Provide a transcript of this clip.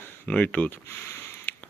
Ну і тут.